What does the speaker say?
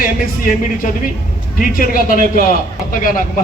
MSc MEd చదివి టీచర్గా తన యొక్క భర్తగా నాకు.